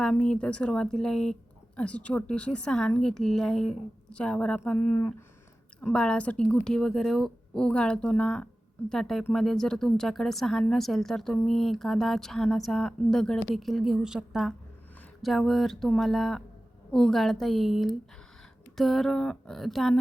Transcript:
आम्ही इथं सुरुवातीला एक अशी छोटीशी सहान घेतलेली आहे, ज्यावर आपण बाळासाठी गुठी वगैरे उगाळतो ना, त्या टाईपमध्ये. जर तुमच्याकडे सहान नसेल तर तुम्ही एखादा छान असा दगड देखील घेऊ शकता, ज्यावर तुम्हाला उगाळता येईल. तर.